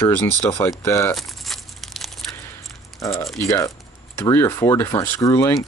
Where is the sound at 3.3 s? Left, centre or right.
Centre.